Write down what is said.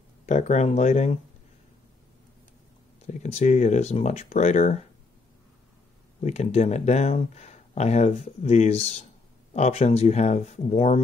Background lighting. So you can see it is much brighter. We can dim it down. I have these options. You have warm.